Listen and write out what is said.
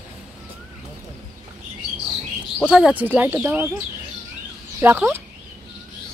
কোথায় যাচ্ছিস? লাইটটা দাও আগে, রাখো।